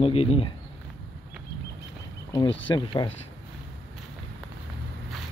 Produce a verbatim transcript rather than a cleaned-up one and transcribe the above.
Nogueirinha, como eu sempre faço.